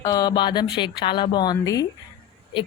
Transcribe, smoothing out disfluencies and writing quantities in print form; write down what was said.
బాదం షేక్ చాలా బాగుంది.